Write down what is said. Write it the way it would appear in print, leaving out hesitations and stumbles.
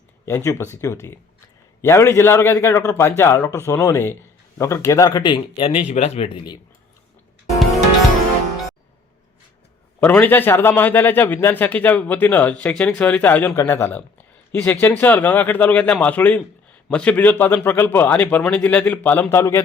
यांची उपस्थिती होती. यावेळी जिल्हा आरोग्य अधिकारी doctor Panchal, doctor Sonawane, doctor Kedar Khating यांनी शिबिरास भेट दिली. परभणीच्या शारदा महाविद्यालयाच्या विज्ञान शाखेच्या वतीनं शैक्षणिक सहलीचं आयोजन करण्यात आलं. ही शैक्षणिक सहल गंगाखेड तालुक्यातल्या मासोळी मत्स्य बीजोत्पादन प्रकल्प आणि परभणी जिल्ह्यातील पालम तालुक्यात.